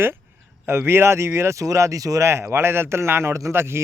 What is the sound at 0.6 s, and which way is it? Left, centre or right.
Speech, right.